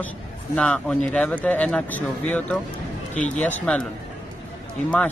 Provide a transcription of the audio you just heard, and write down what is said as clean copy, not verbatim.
Να ονειρεύεται ένα αξιοβίωτο και υγιές μέλλον. Η μάχη.